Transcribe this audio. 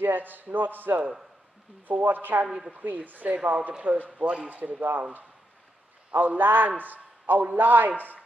Yet not so, for what can we bequeath save our deposed bodies to the ground? Our lands, our lives,